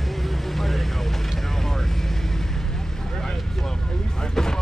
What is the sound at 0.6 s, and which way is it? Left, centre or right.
Vehicle, centre.